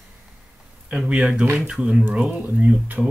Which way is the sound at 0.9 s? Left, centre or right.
Centre.